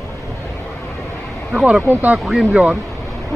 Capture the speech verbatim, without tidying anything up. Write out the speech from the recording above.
Agora, quando está a correr melhor,